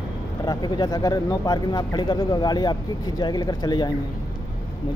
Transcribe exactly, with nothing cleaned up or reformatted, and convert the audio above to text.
Traffic की वजह से अगर नो पार्किंग में आप खड़ी कर दोगे गाड़ी आपकी खिंच जाएगी, लेकर चले जाएंगे।